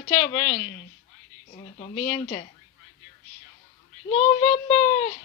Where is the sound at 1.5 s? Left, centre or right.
Centre.